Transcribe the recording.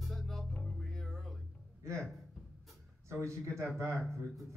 Setting up and we were here early. Yeah. So we should get that back.